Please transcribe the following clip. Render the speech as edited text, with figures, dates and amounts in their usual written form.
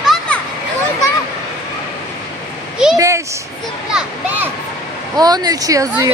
Baba burada 5 zıpla. 5. 13 yazıyor.